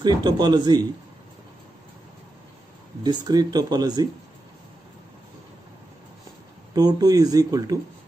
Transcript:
Discrete topology, tau 2 is equal to